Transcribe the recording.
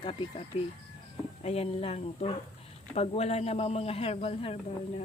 Kape-kape. Ayan lang. Pag wala namang mga herbal-herbal na.